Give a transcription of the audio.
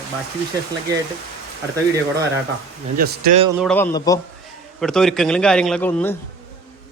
ബാക്കി വിശേഷങ്ങളൊക്കെ ആയിട്ട് അടുത്ത വീഡിയോ കൂടെ വരാട്ടോ. ഞാൻ ജസ്റ്റ് ഒന്നുകൂടെ വന്നപ്പോൾ ഇവിടുത്തെ ഒരുക്കങ്ങളും കാര്യങ്ങളൊക്കെ ഒന്ന്.